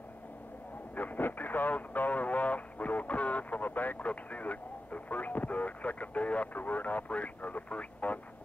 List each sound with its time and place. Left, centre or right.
0.9 s vehicle: left